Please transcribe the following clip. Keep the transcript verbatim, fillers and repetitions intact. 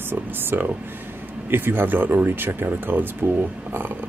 So if you have not already checked out Akan's Pool, uh,